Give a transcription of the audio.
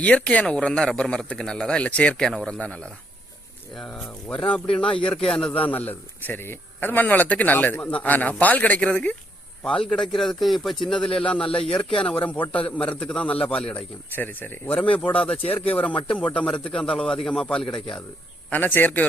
இயற்கையான உரம் தான் ரப்பர் மரத்துக்கு நல்லதா இல்ல செயற்கையான உரம் தான் நல்லதா? உரம் அப்படின்னா இயற்கையானது தான் நல்லது. சரி, அது மண் வளத்துக்கு நல்லது. ஆனா பால் கிடைக்கிறதுக்கு? பால் கிடைக்கிறதுக்கு இப்ப சின்னதுல எல்லாம் நல்ல இயற்கையான உரம் போட்ட மரத்துக்கு தான் நல்ல பால் கிடைக்கும். சரி சரி. உரமே போடாத செயற்கை உரம் மட்டும் போட்ட மரத்துக்கு அந்த அளவு அதிகமா பால் கிடைக்காது. ஆனா செயற்கை.